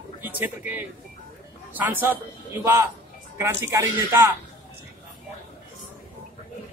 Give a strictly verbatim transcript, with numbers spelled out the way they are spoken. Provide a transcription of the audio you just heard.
ई क्षेत्र के सांसद, युवा क्रांतिकारी नेता।